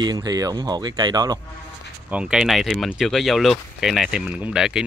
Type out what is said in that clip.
Thì ủng hộ cái cây đó luôn. Còn cây này thì mình chưa có giao lưu, cây này thì mình cũng để kỷ.